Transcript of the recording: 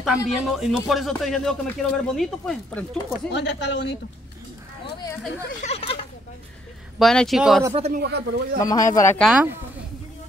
También, no, y no por eso estoy diciendo que me quiero ver bonito, pues, frentuco así. ¿Dónde está lo bonito? Bueno, chicos, No, vamos a ver para acá.